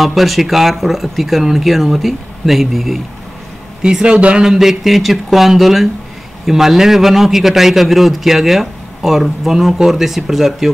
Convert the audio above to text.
पर शिकार और अतिक्रमण की अनुमति नहीं दी गई। तीसरा उदाहरण हम देखते हैं चिपको आंदोलन। हिमालय में वनों की कटाई का विरोध किया गया और वनों को और देसी प्रजातियों।